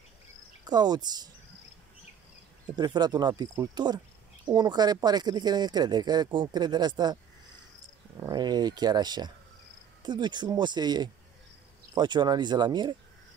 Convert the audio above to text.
Cauți de preferat un apicultor, unul care pare cât de cât de încredere, care cu încrederea asta nu e chiar așa. Te duci frumos să iei, faci o analiză la miere.